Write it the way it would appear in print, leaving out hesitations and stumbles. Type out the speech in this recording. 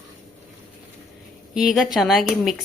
ಈಗ ಚೆನ್ನಾಗಿ ಮಿಕ್ಸ್.